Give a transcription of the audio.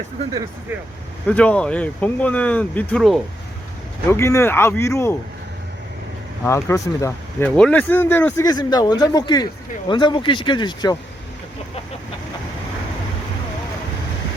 쓰는 대로 쓰세요. 그죠? 예, 본고는 밑으로, 여기는 위로. 아, 그렇습니다. 예, 원래 쓰는 대로 쓰겠습니다. 원상복귀 시켜 주십시오.